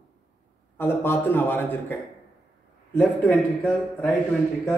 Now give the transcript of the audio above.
அதை பார்த்து நான் வரைஞ்சிருக்கேன். Left ventricle, right ventricle.